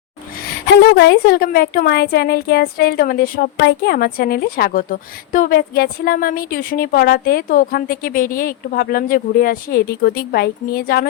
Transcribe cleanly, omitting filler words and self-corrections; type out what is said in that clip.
Hello guys, welcome back to my channel Keya Style. তোমাদের সবাইকে আমার চ্যানেলে স্বাগত। তো গেছিলাম আমি টিউশনি পড়াতে, তো ওখান থেকে বেরিয়ে একটু ভাবলাম যে ঘুরে আসি এদিক ওদিক বাইক নিয়ে। জানো।